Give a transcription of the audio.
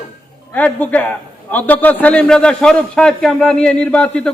Advocate অধ্যক্ষ সেলিম রেজা স্বরূপ সাহেবকে আমরা নিয়ে নির্বাচিত।